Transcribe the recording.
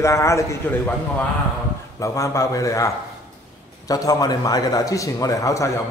啦嚇，你記住嚟揾我啊，留翻包俾你啊！就託我哋買嘅，但係之前我嚟考察又。